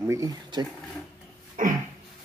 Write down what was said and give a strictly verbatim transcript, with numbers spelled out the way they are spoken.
Mỹ check.